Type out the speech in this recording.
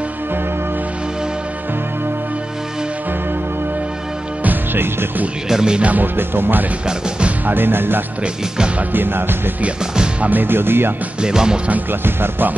6 de julio. Terminamos de tomar el cargo. Arena en lastre y cajas llenas de tierra. A mediodía levamos anclas y zarpamos.